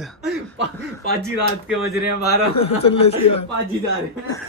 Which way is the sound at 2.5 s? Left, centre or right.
Left.